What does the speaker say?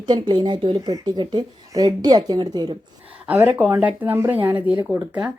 And ക്ലീനായിട്ട് ഒരു പെട്ടി കെട്ടി റെഡിയാക്കി അങ്ങോട്ട് തരും. അവരെ കോൺടാക്റ്റ് നമ്പർ ഞാനിതിൽ കൊടുക്കാം.